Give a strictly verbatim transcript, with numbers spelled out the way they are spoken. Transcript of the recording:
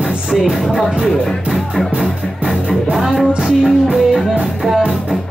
Say, come up here. But I don't see you waving back.